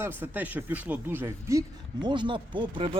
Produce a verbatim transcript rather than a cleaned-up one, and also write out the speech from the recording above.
Все те, що пішло дуже в бік, можна поприбирати.